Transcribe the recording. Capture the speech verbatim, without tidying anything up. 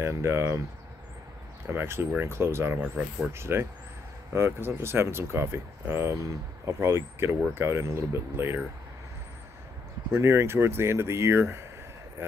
And um, I'm actually wearing clothes out on my front porch today because uh, I'm just having some coffee. Um, I'll probably get a workout in a little bit later. We're nearing towards the end of the year.